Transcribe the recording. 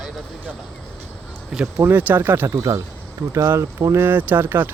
এটা 3 কাঠা। এটা 3.75 কাঠা টোটাল 3.75 কাঠা।